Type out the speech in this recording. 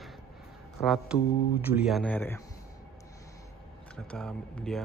Ratu Juliana ya. Ternyata dia